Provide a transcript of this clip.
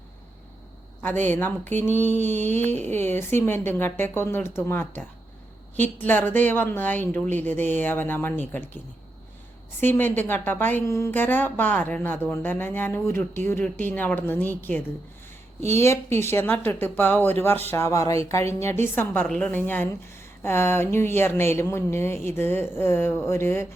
അതെ, നമുക്കിനി ഈ സിമെൻറ്റും കട്ടയൊക്കെ ഒന്ന് എടുത്ത് മാറ്റാം. ഹിറ്റ്ലർ ദേ വന്ന് അതിന്റെ ഉള്ളിൽ ദേ അവനാ മണ്ണി കളിക്കുന്നു. സിമെൻറ്റും കട്ട ഭയങ്കര ഭാരമാണ്. അതുകൊണ്ട് തന്നെ ഞാൻ ഉരുട്ടി ഉരുട്ടി അവിടെ നിന്ന് നീക്കിയത്. ഈ എപ്പീഷ്യ നട്ടിട്ട് ഇപ്പോൾ ഒരു വർഷമാവാറായി. കഴിഞ്ഞ ഡിസംബറിലാണ് ഞാൻ ന്യൂ ഇയറിനേലും മുന്നേ ഇത് ഒരു